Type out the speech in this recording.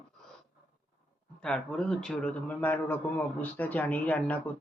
তারপরে হচ্ছে হলো তোমার মার ওরকম অবস্থা জানেই রান্না করতে।